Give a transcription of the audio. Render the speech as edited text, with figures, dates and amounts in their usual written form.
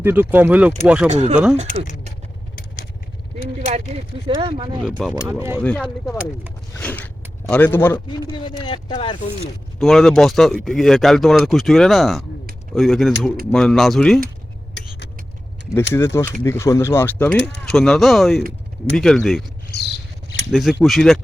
একটু কম হলেও কুয়াশা পড়তো, তাই না? তিনটি বাইর করে থুইছে, মানে ওরে বাবা রে বাবা রে। আমি আর নিতে পারিনি। আরে তোমার তিনটির মধ্যে একটা বাইর করনি। তোমার যে বস্তা কাল তোমার কুষ্টি করে না ওই এখানে মানে না ঝুড়ি দেখছি যে তোমার সন্ধ্যার সময় আসতে, আমি সন্ধ্যা তো ওই বিকেল দিক দেখছি কুশির।